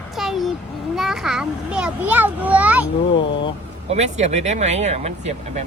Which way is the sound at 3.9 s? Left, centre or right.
Right.